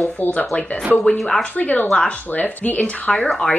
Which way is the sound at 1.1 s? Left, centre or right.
Centre.